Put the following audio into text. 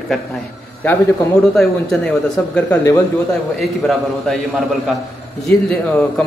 करता है। यहाँ पे जो कमोड होता है वो ऊंचा नहीं होता, सब घर का लेवल जो होता है वो एक ही बराबर होता है। ये मार्बल का ये।